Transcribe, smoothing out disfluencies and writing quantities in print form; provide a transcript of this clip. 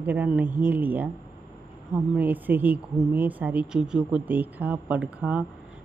वगैरह नहीं लिया, हम ऐसे ही घूमे, सारी चीज़ों को देखा परखा।